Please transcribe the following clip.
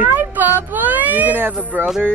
Hi, Bubbles. You're going to have a brother.